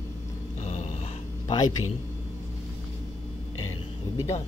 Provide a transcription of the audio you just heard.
piping, and we'll be done.